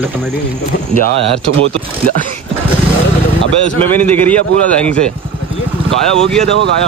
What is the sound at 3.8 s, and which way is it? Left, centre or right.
Speech, centre.